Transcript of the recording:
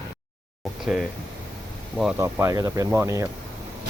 โอเค หม้อต่อไปก็จะเป็นหม้อนี้ครับ